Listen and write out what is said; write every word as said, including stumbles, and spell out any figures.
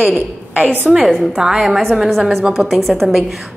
Ele é isso mesmo, tá? É mais ou menos a mesma potência também.